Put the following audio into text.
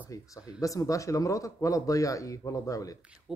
صحيح صحيح، بس ما تضيعش لا مراتك ولا تضيع إيه ولا تضيع ولادك.